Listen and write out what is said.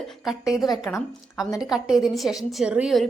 Cut ചെയ്ത് വെക്കണം. എന്നിട്ട് കട്ട് ചെയ്തതിന് ശേഷം ചെറിയൊരു